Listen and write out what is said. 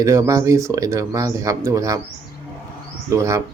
เดิมมากพี่สวยเดิมมากเลยครับ ดูครับ ดูครับ